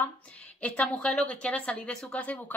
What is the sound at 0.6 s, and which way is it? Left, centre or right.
A woman's voice, left.